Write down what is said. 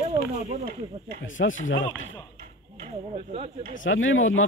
E sad su zaratili. Sad nema odmaka.